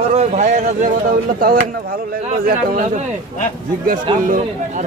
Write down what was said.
ভাইয়ের সাথে কথা বললো, তাও একটা ভালো লাগলো যে একটা মানুষ জিজ্ঞেস করলো।